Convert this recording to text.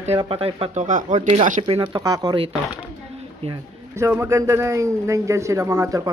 Tira pa tayo patuka. Konti na kasi pinatuka ko rito. Yan. So maganda na yung nandyan sila mga tropa.